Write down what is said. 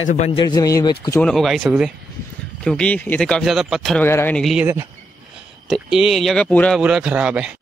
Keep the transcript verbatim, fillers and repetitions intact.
इस बंजर जमीन बिच कुछ हून उगाई सकदे, क्योंकि इत्थै काफी ज़्यादा पत्थर बगैरा गै निकली गेदे न ते एह् एरिया गै पूरा पूरा खराब ऐ।